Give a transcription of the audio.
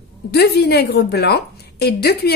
De vinaigre blanc et 2 cuillères.